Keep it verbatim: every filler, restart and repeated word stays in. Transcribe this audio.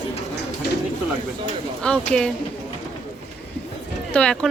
Thirty minute তো লাগবে। ওকে, তো এখন।